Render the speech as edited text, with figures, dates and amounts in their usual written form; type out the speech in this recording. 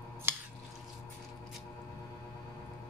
(no speech)